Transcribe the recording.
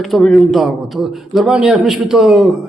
Tak to wyglądało. To normalnie jak myśmy to